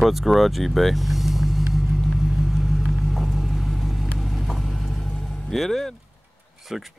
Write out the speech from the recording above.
Bud's Garage eBay. Get in. 6.